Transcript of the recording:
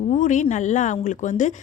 ஊறி நல்லா உங்களுக்கு வந்து.